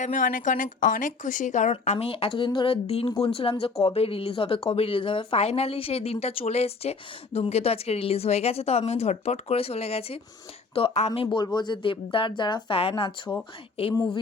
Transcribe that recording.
আমি অনেক অনেক অনেক খুশি, কারণ আমি এতদিন ধরে দিন গুনছিলাম যে কবে রিলিজ হবে, কবে রিলিজ হবে। ফাইনালি সেই দিনটা চলে এসছে। ধূমকেতু আজকে রিলিজ হয়ে গেছে, তো আমিও ঝটপট করে চলে গেছি। তো আমি বলবো যে দেবদার যারা ফ্যান আছো, এই মুভি।